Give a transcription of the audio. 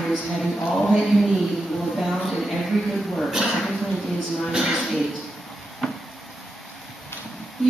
Having all that you need, will abound in every good work. 2 Corinthians 9, verse 8.